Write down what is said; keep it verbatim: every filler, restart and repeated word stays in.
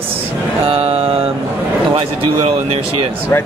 Um, Eliza Doolittle, and there she is. Right.